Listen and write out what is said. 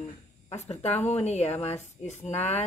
Pas bertamu nih ya Mas Isnan.